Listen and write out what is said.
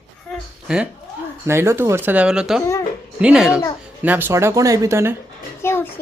હે, નાઈ લો તું? વરસાદ આવેલો તો નહીં નાયલો? ને આ સોડા કોણ આપી તને?